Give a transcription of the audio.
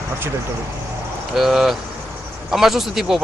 Accidentului? Am ajuns în timpul.